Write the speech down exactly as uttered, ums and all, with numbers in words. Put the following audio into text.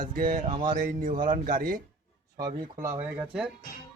আজকে আমার এই নিউ হল্যান্ড গাড়ি সবই খোলা হয়ে গেছে।